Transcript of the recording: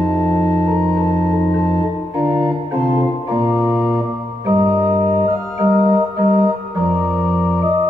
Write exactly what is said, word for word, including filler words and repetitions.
(no speech)